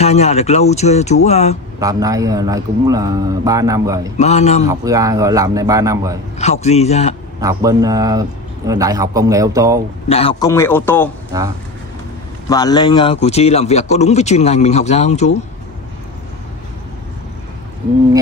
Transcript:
Xa nhà được lâu chưa chú ha? Làm nay là cũng là 3 năm rồi. 3 năm. Học ra rồi làm này 3 năm rồi. Học gì ra? Học bên Đại học Công nghệ ô tô. Đại học Công nghệ ô tô. À. Và lên Củ Chi làm việc có đúng với chuyên ngành mình học ra không chú?